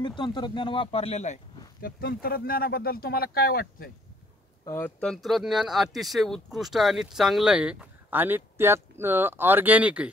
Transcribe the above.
मी तंत्रज्ञान वापरलेलं आहे, त्या तंत्रज्ञानाबद्दल तुम्हाला काय वाटतंय? तंत्रज्ञान अतिशय उत्कृष्ट आणि चांगलं आहे आणि त्यात ऑर्गॅनिक आहे.